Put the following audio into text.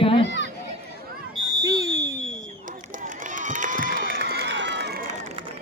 Three.